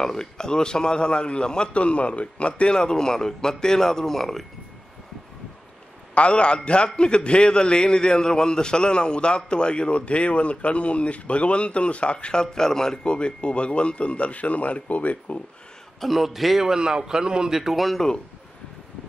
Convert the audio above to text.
ಮಾಡಬೇಕು, ಅದು ಸಮಾಧಾನ ಆಗಲಿಲ್ಲ, ಮತ್ತೊಂದು ಮಾಡಬೇಕು, ಮತ್ತೇನಾದರೂ ಮಾಡಬೇಕು, ಮತ್ತೇನಾದರೂ ಮಾಡಬೇಕು. ಆದರೆ ಆಧ್ಯಾತ್ಮಿಕ ಧ್ಯೇಯದಲ್ಲಿ ಏನಿದೆ ಅಂದರೆ, ಒಂದು ಸಲ ನಾವು ಉದಾತ್ತವಾಗಿರೋ ಧ್ಯೇಯವನ್ನು ಕಣ್ಮುಂದೆ ಭಗವಂತನ ಸಾಕ್ಷಾತ್ಕಾರ ಮಾಡ್ಕೋಬೇಕು, ಭಗವಂತನ ದರ್ಶನ ಮಾಡ್ಕೋಬೇಕು ಅನ್ನೋ ಧ್ಯೇಯವನ್ನು ನಾವು ಕಣ್ಮುಂದಿಟ್ಟುಕೊಂಡು.